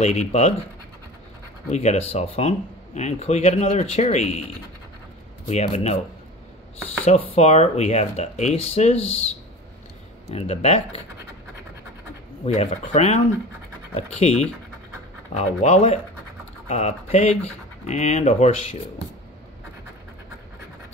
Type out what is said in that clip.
Ladybug. We got a cell phone. And we got another cherry. We have a note. So far, we have the aces and the back. We have a crown, a key, a wallet, a pig, and a horseshoe.